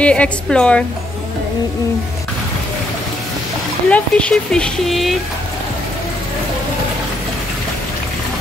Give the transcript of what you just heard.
Explore. Hello, fishy, fishy.